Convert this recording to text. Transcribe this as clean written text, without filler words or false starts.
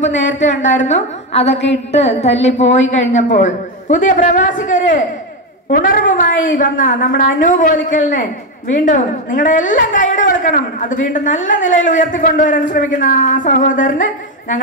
നേരത്തെ ഉണ്ടായിരുന്നു. അതൊക്കെ ഇട്ട് തല്ലി പോയി കഴിഞ്ഞപ്പോൾ പുതിയ പ്രവാസിക്കൊരു ഉണർവുമായി വന്ന നമ്മുടെ അനൂപ് ഓലിക്കലിനെ വീണ്ടും നിങ്ങളുടെ എല്ലാം കൈയ്യടി കൊടുക്കണം. അത് വീണ്ടും നല്ല നിലയിൽ ഉയർത്തിക്കൊണ്ടുവരാൻ ശ്രമിക്കുന്ന ആ സഹോദരന്.